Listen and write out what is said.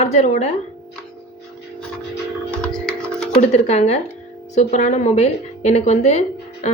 சார்ஜரோட கொடுத்துருக்காங்க. சூப்பரான மொபைல். எனக்கு வந்து.